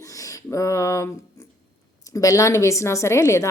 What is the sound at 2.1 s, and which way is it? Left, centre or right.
A woman's voice, left.